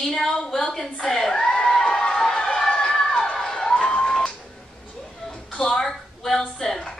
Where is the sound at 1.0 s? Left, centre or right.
Centre.